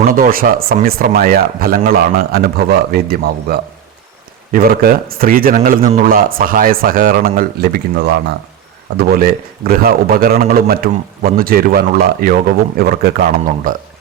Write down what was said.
ഗുണദോഷ സമ്മിശ്രമായ ഫലങ്ങളാണ് അനുഭവവേദ്യമാവുക. ഇവർക്ക് സ്ത്രീജനങ്ങളിൽ നിന്നുള്ള സഹായ സഹകരണങ്ങൾ ലഭിക്കുന്നതാണ്. അതുപോലെ ഗൃഹ ഉപകരണങ്ങളും മറ്റും വന്നു ചേരുവാനുള്ള യോഗവും ഇവർക്ക് കാണുന്നുണ്ട്.